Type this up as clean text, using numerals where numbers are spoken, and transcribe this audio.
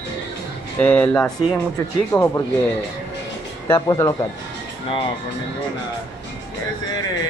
¿La siguen muchos chicos o porque te ha puesto los cachos? No, por ninguna. Puede ser.